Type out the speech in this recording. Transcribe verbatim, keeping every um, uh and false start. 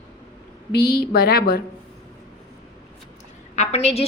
બી બરાબર આપણને જે.